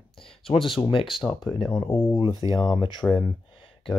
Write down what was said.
So once it's all mixed, start putting it on all of the armour trim, go